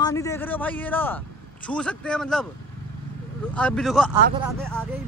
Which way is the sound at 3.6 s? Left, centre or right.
Centre.